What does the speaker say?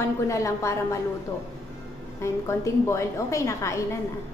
Ko na lang para maluto. And konting boiled, okay na, kainan na.